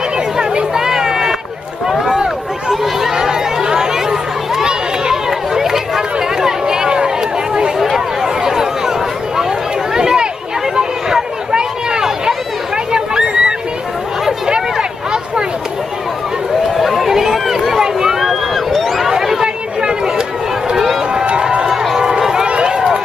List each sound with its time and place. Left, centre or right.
0.7 s run: centre
2.7 s chatter: centre
6.4 s a sound: centre
7.8 s a sound: centre
9.9 s chatter: right
11.5 s a sound: right
16.7 s run: centre
18.2 s a sound: centre
19.0 s chatter: centre
19.8 s chatter: right
20.7 s run: centre
21.1 s run: right
22.2 s run: centre
22.5 s run: right